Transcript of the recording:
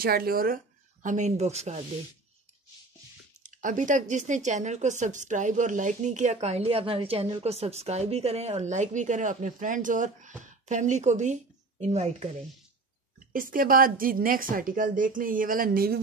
ले और हमें इनबॉक्स कर दें। अभी तक जिसने चैनल को सब्सक्राइब और लाइक नहीं किया, काइंडली आप हमारे चैनल को सब्सक्राइब भी करें और लाइक भी करें, अपने फ्रेंड्स और फैमिली को भी इनवाइट करें। इसके बाद जी नेक्स्ट आर्टिकल देख लें, ये वाला नेवी।